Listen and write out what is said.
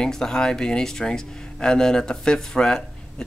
The high B and E strings, and then at the 5th fret,